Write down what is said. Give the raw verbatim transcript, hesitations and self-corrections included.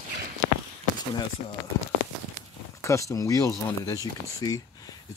This one has uh, custom wheels on it, as you can see. It's